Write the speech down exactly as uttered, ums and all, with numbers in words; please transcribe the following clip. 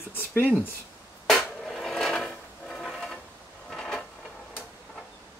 If it spins.